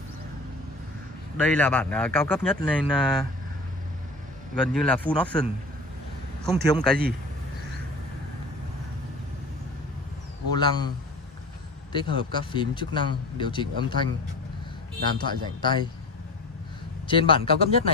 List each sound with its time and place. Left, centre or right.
1.3 s speech: centre
4.8 s speech: centre
10.5 s speech: centre
11.9 s speech: centre
15.2 s speech: centre
17.1 s speech: centre